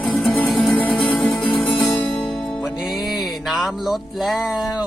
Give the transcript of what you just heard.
วันนี้น้ำลดแล้ว